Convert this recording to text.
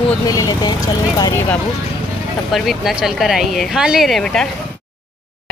गोद में ले लेते हैं, चल नहीं पा रही है बाबू, तब पर भी इतना चल कर आई है। हाँ ले रहे हैं बेटा।